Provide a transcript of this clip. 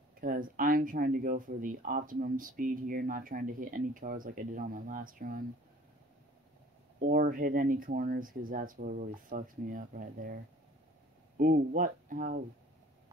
Because I'm trying to go for the optimum speed here, not trying to hit any cars like I did on my last run. Or hit any corners, because that's what really fucks me up right there. Ooh, what? How?